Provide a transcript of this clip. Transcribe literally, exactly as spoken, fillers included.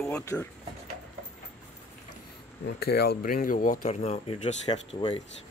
Water. Okay, I'll bring you water now. You just have to wait.